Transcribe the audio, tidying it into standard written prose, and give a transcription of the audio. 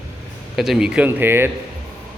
ก็จะมีเครื่อง test.